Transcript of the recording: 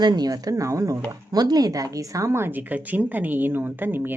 ಅದನ್ನು ಇವತ್ತು ನಾವು ನೋಡುವ. ಮೊದಲನೇದಾಗಿ ಸಾಮಾಜಿಕ ಚಿಂತನೆ ಏನು ಅಂತ ನಿಮಗೆ.